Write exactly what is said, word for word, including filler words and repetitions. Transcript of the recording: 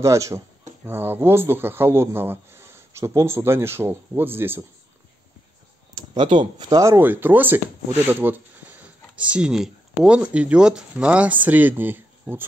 Подачу воздуха холодного, чтобы он сюда не шел. Вот здесь вот. Потом второй тросик, вот этот вот синий, он идет на средний. Вот.